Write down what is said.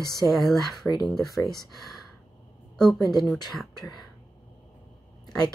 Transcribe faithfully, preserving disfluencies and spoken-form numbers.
Say I laughed reading the phrase, opened a new chapter. I